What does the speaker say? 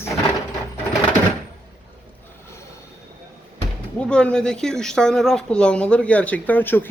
Bu bölmedeki 3 tane raf kullanmaları gerçekten çok